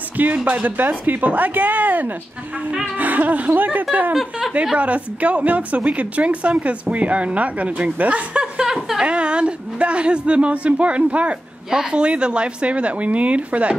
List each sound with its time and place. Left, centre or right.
0.5 s a woman's voice: right
8.6 s a sound: centre
9.0 s a woman's voice: right